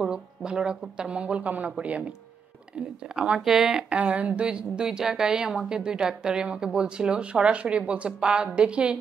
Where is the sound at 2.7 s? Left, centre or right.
Centre.